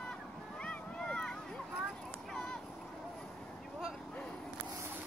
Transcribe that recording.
You what?